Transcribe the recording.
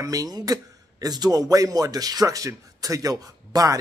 It's doing way more destruction to your body.